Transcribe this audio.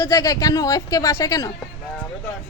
জায়গায় কেন ওয়াইফকে বাসায় কেন?